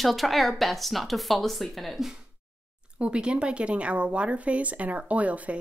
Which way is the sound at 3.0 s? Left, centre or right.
Right.